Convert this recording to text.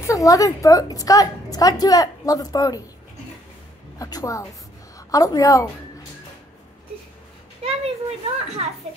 It's 11. It's got to at 11:30 or 12. I don't know. That means we don't have.